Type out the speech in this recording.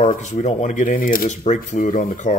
Because we don't want to get any of this brake fluid on the car.